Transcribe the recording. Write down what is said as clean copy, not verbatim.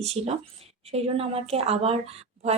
ছিল, সেই জন্য আমাকে আবার।